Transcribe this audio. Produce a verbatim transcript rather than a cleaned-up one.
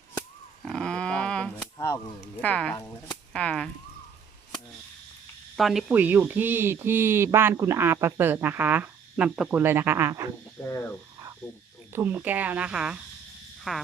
อ๋อ ก้านก็เหมือนข้าวเลยเหลือแต่ ค่ะ ตังค์นะ ค่ะ ตอนนี้ปุ๋ยอยู่ที่ที่บ้านคุณอาประเสริฐนะคะนามสกุลเลยนะคะอา ทุ่มแก้วทุ่มทุ่ม ทุมแก้วนะคะ ค่ะ